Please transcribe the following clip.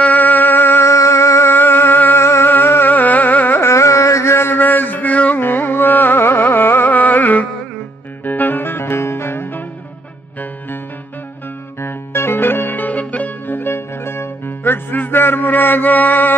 Gelmez diyorlar. Öksüzler murada.